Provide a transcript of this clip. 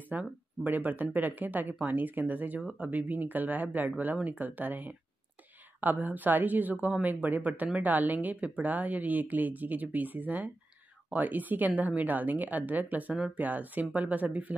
इस तरह बड़े बर्तन पे रखें ताकि पानी इसके अंदर से जो अभी भी निकल रहा है ब्लड वाला वो निकलता रहे। अब हम सारी चीज़ों को हम एक बड़े बर्तन में डाल लेंगे, पिपड़ा या ये कलेजी के जो पीसेस हैं, और इसी के अंदर हम ये डाल देंगे अदरक, लहसुन और प्याज। सिंपल बस अभी।